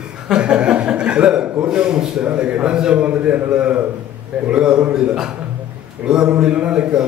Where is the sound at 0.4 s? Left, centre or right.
Right.